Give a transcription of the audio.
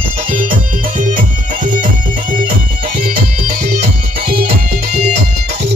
(no speech)